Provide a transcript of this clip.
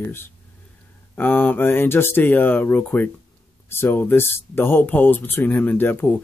And just a real quick. So the whole pose between him and Deadpool.